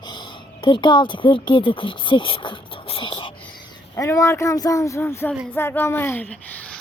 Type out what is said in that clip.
46, 47, 48, 49, 50. Önüm arkam sağım solum sobe saklama yeri.